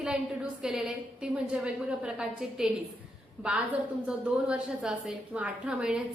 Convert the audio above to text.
तिला इंट्रोड्यूस केलेले ते म्हणजे वेगवेगळ्या प्रकारचे टेडीज. बाळ जर तुमचं 2 वर्षाचं असेल किंवा 18 महिन्याचं.